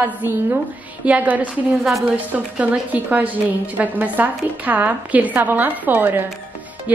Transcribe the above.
Sozinho. E agora os filhinhos da Blush estão ficando aqui com a gente. Vai começar a ficar, porque eles estavam lá fora. E